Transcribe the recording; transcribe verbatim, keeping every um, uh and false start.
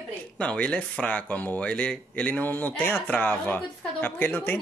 Não, ele é fraco, amor. Ele, ele não, não tem a É, assim, é um trava. É porque ele não tem.